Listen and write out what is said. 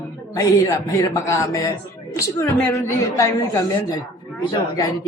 Mahirap, mahirap siguro meron din tayo kami dahil ito, kagaya ni.